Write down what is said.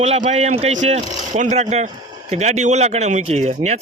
ઓલા ભાઈ એમ કહે છે કોન્ટ્રાક્ટર કે ગાડી ઓલા કણે મૂકી છે. ત્યાં.